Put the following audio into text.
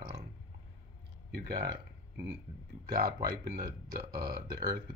You got God wiping the earth with